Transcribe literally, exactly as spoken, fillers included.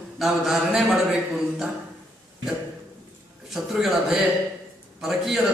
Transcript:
ನಾವು ಧಾರಣೆ ಮಾಡಬೇಕು ಅಂತ. ಶತ್ರುಗಳ ಭಯ, ಪರಕೀಯರ.